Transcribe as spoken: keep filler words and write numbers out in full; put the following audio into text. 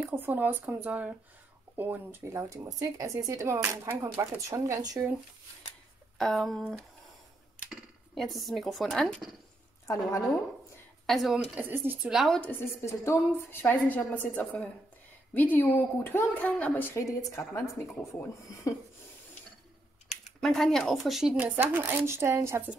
Mikrofon rauskommen soll und wie laut die Musik. Also ihr seht immer, wenn man drankommt, wackelt es schon ganz schön. Ähm, jetzt ist das Mikrofon an. Hallo, hallo. Also es ist nicht zu laut, es ist ein bisschen dumpf. Ich weiß nicht, ob man es jetzt auf dem Video gut hören kann, aber ich rede jetzt gerade mal ins Mikrofon. Man kann ja auch verschiedene Sachen einstellen. Ich habe es jetzt